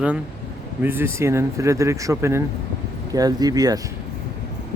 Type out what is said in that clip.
Müzisyenin Frédéric Chopin'in geldiği bir yer.